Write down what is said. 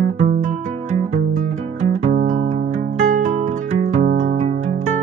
(no speech)